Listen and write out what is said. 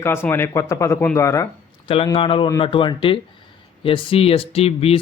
వికాసం అనే కొత్త పథకం ద్వారా తెలంగాణలో ఉన్నటువంటి ఎస్సీ, ఎస్టీ,